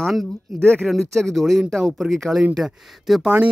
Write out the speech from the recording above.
देख रहे हो नीचे की धोली ईंटा, ऊपर की काली ईंटें, तो ये पानी।